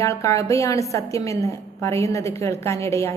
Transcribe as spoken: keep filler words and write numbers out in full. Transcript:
കഅബയാണ് സത്യമെന്ന് പറയുന്നത് കേൾക്കാനിടയായി.